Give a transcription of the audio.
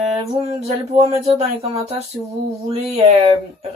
Vous allez pouvoir me dire dans les commentaires si vous voulez.